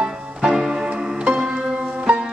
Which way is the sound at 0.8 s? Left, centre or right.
Right.